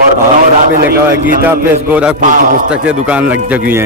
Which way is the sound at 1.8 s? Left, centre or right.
Centre.